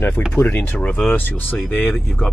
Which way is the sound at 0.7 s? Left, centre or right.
Left.